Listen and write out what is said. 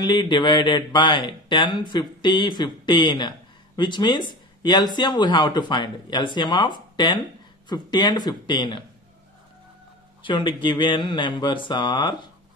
Divided by 10, 50, 15, which means LCM we have to find. LCM of 10, 50 and 15. చూడండి, given numbers are.